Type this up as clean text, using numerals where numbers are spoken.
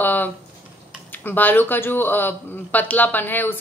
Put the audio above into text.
बालों का जो पतलापन है।